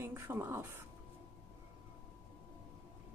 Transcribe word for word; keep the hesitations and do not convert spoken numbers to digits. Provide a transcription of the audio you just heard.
Van me af.